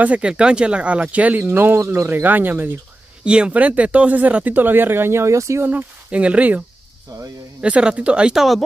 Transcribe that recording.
Hace que el canche a la Cheli no lo regaña, me dijo. Y enfrente de todos ese ratito lo había regañado yo, ¿sí o no? En el río. Ese ratito, ahí estabas vos.